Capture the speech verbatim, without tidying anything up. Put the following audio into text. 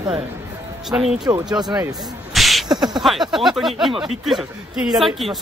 はい。ちなみに今日打ち合わせないです。はい、本当に今びっくりしました。さっき。